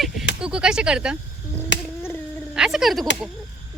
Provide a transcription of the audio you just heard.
कुकू कसे करतं? असं करतो कुकू.